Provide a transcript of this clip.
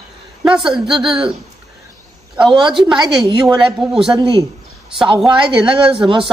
那是这，偶尔去买点鱼回来补补身体，少花一点那个什么。